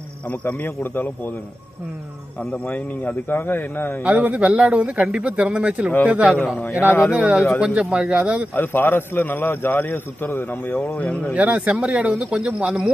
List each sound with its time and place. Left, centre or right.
0.3 s a man's voice: left
2.5 s a man's voice: left
4.0 s speech: right
6.8 s a man's voice: left
7.6 s speech: centre
8.5 s a man's voice: left
10.9 s speech: left
11.3 s speech: centre